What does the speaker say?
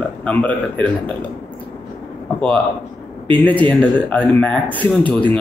നമ്പറൊക്കെ തരുന്നുണ്ടല്ലോ. അപ്പോൾ പിന്നെ ചെയ്യേണ്ടത് അതിന് മാക്സിമം ചോദ്യങ്ങൾ.